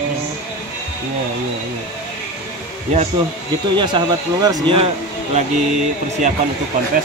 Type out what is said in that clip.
Iya. Ya tuh, gitu ya sahabat Plungers, ya lagi persiapan untuk kontes.